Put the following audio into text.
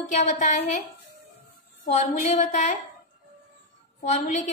क्या बताए हैं, फॉर्मूले बताए, फॉर्मूले के।